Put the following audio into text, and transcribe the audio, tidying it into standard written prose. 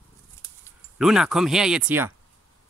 Luna, komm her jetzt hier.